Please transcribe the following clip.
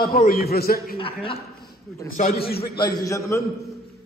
I borrow you for a sec? So this is Rick, ladies and gentlemen.